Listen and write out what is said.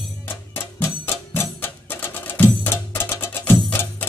(no speech)